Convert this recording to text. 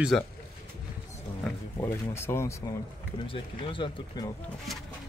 Güzel. Va alaykum assalom, assalomu alaykum. 108 o'zgartirib turibdi.